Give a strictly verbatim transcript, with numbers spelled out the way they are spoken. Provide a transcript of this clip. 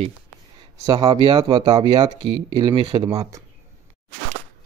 सहाबियात व ताबियात की इल्मी खिदमात।